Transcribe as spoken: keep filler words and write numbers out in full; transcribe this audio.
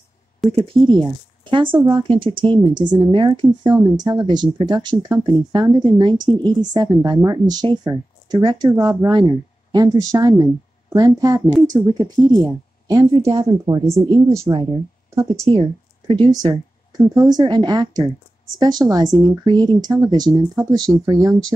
Wikipedia. Castle Rock Entertainment is an American film and television production company founded in nineteen eighty-seven by Martin Schaefer, director Rob Reiner, Andrew Scheinman, Glenn Padnick. According to Wikipedia, Andrew Davenport is an English writer, puppeteer, producer, composer and actor, specializing in creating television and publishing for young children.